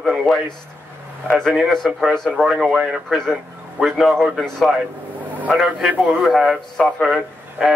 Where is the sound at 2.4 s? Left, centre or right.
Centre.